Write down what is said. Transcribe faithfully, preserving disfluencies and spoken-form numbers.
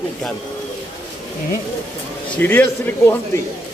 ଉଠାନ୍ତି, ସିରିୟସଲି କୁହନ୍ତି।